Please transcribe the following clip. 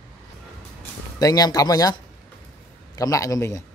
Đây anh em cắm vào nhá. Cắm lại cho mình này.